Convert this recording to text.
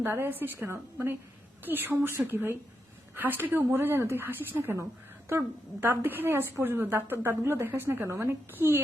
দাঁড়ায় আছিস কেন? মানে কি সমস্যা কি ভাই? হাসলে কেউ মরে যায় না, তুই হাসিস না কেন? তোর দাঁত দেখে নাই আজ পর্যন্ত, দাঁতগুলো দেখাস না কেন? মানে কি?